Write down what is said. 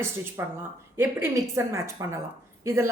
Stitch பண்ணலாம், எப்படி mix and match பண்ணலாம், இதெல்லாம்.